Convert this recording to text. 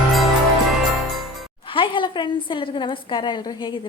Hi hello friends, ಎಲ್ಲರಿಗೂ ನಮಸ್ಕಾರ. ಎಲ್ಲರೂ ಹೇಗಿದ್ದೀರಾ?